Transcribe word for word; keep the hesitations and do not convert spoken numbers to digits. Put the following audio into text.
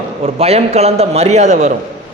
ஒரு பயம் கலந்த மரியாதை வரும்.